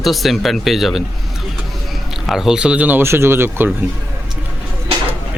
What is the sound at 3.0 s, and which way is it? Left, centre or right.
Speech, right.